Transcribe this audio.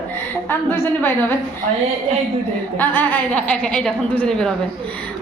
আর দুজনই বাইরে হবে। এই দুইটাই। এই দেখুন, দুজনই বেরোবে।